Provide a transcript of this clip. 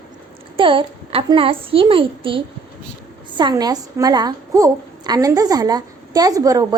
तर आपणास ही माहिती सांगण्यास मला खूप आनंद झाला. त्याचबरोबर.